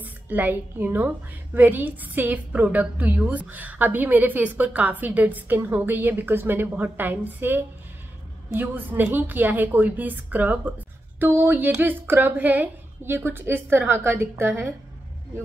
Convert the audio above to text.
Like very safe product to use. अभी मेरे face पर काफ़ी डेड स्किन हो गई है because मैंने बहुत टाइम से यूज़ नहीं किया है कोई भी स्क्रब। तो ये जो स्क्रब है ये कुछ इस तरह का दिखता है।